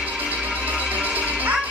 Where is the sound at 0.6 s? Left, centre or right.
Right.